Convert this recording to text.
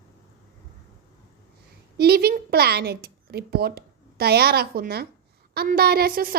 Living planet report തയ്യാറാക്കുന്ന അന്താരാഷ്ട്ര.